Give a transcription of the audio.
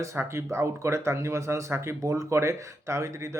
Shakib out করে, Tanzim Hasan Shakib bold করে, তাওহিদ হৃদয়।